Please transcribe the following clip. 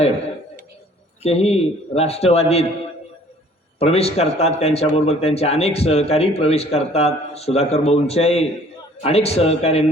तेही राष्ट्रवादीत प्रवेश करतात, त्यांच्याबरोबर त्यांचे अनेक सहकारी प्रवेश करतात. सुधाकर भाऊंच्याही अनेक सहकाऱ्यांनी.